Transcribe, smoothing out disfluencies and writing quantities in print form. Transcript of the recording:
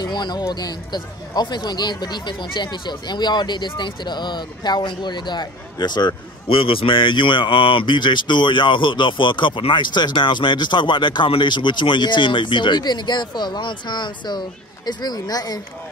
Won the whole game because offense won games, but defense won championships. And we all did this thanks to the power and glory of God. Yes, sir. Wiggles, man, you and BJ Stewart, y'all hooked up for a couple nice touchdowns, man. Just talk about that combination with you and your teammate, BJ. So we've been together for a long time, so it's really nothing.